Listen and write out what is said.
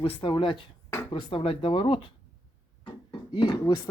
Выставлять, приставлять до ворот і виставлять.